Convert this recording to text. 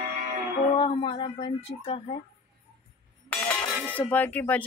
पोहा हमारा बन चुका है। अभी सुबह के बजे।